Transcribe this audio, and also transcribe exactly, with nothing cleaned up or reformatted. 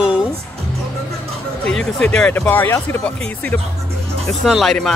So you can sit there at the bar. Y'all see the bar? Can you see the, the sunlight in my